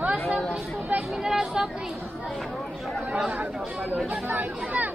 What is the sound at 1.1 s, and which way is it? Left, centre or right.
Speech, centre.